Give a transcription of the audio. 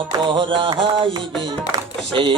পরাইবি সেই।